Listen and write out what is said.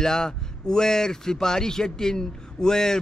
لا ویر سفارش تین ویر۔